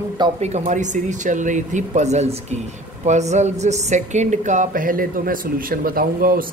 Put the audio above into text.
Topic हमारी series चल रही थी पजल्स की। पजल्स सेकंड का पहले तो मैं सोल्यूशन बताऊंगा।